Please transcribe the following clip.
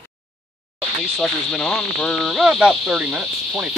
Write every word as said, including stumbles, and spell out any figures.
These suckers have been on for about thirty minutes, twenty.